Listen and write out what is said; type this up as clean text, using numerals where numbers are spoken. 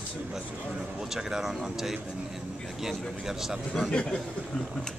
But we'll check it out on tape, and again, we got to stop the run.